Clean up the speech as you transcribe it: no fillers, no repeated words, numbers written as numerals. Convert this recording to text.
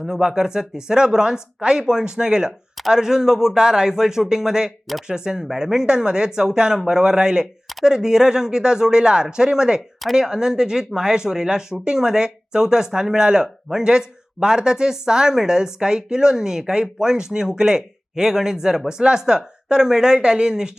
मनु भाकरचं तिसरं ब्रॉन्झ काही पॉइंट्सनं गेलं. अर्जुन बबुटा रायफल शूटिंगमध्ये, लक्ष्य सेन बॅडमिंटनमध्ये चौथ्या नंबरवर राहिले, तर धीरज अंकिता जोडीला आर्चरीमध्ये आणि अनंतजीत माहेश्वरीला शूटिंगमध्ये चौथं स्थान मिळालं. म्हणजेच भारताचे 6 मेडल्स काही किलोंनी, काही पॉइंट्सनी हुकले. हे गणित जर बसलं असतं तर मेडल टॅली निश्चित.